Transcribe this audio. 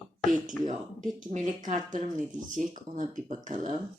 bekliyor. Peki melek kartlarım ne diyecek? Ona bir bakalım.